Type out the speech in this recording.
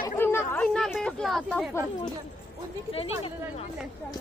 इन्ना, इन्ना बेस लाता उप्पर।